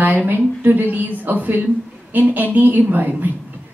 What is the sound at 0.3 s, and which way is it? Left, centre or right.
A woman's voice, right.